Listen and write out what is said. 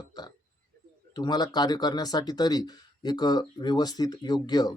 शकता. तुम्हाला कार्य करण्यासाठी तरी एक व्यवस्थित योग्य.